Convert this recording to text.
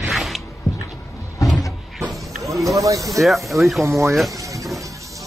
One more like that? Yeah, at least one more, yeah.